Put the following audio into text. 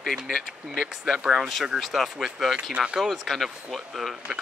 They mix that brown sugar stuff with the kinako. It's kind of what the